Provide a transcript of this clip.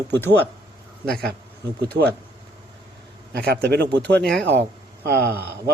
ปู่ทวดนะครับหลวงปู่ทวด นะครับ แต่เป็นหลวงปู่ทวดนี่ฮะออก